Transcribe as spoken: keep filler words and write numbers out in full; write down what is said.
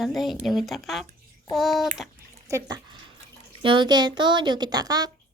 여기다가 꽂아. 됐다. 여기에도 여기다가.